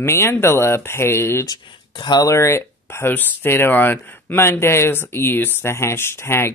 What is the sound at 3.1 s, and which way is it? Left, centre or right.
Speech, left.